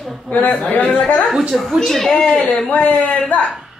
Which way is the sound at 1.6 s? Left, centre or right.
Centre.